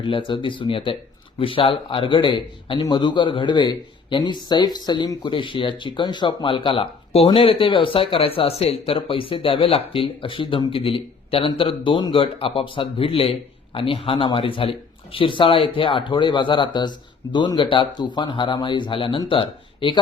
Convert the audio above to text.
घडल्याचं दिसून येत आहे. विशाल आरगडे आणि मधुकर घडवे यांनी सैफ सलीम कुरेशी या चिकन शॉप मालकाला पोहनेर येथे व्यवसाय करायचा असेल तर पैसे द्यावे लागतील अशी धमकी दिली. त्यानंतर दोन गट आपापसात भिडले आणि हाणामारी झाली. शिरसाळा येथे आठवडे बाजारातच दोन गटात तुफान हाणामारी झाल्यानंतर एका